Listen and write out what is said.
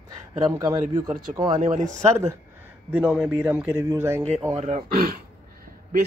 रम का मैं रिव्यू कर चुका हूँ। आने वाली सर्द दिनों में भी रम के रिव्यूज़ आएंगे। और।